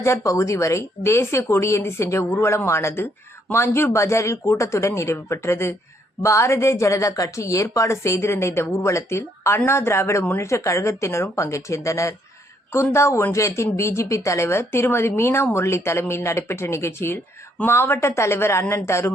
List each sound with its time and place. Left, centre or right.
0.0 s speech: left